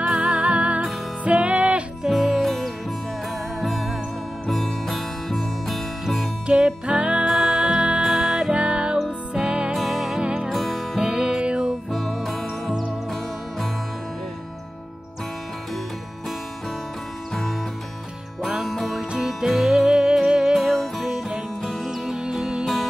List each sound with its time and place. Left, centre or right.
0.0 s music: right
2.0 s music: centre
3.6 s music: centre
6.4 s music: right
7.2 s music: centre
7.5 s music: right
9.8 s music: centre
10.2 s music: right
10.5 s music: centre
11.0 s music: right
11.9 s music: centre
17.3 s music: centre
18.6 s music: centre
22.1 s music: centre